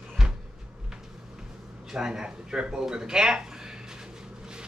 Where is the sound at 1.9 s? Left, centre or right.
Centre.